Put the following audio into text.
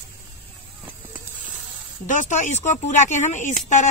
दोस्तों इसको पूरा के हम इस तरह।